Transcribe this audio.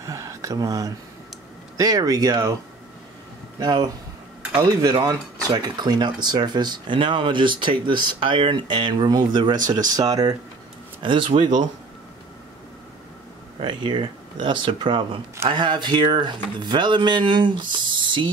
Come on. There we go. Now, I'll leave it on so I could clean out the surface. And now I'm gonna just take this iron and remove the rest of the solder. And this wiggle right here, that's the problem. I have here the Velleman C.